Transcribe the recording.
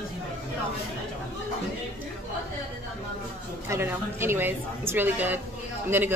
I don't know. Anyways, it's really good. I'm gonna go.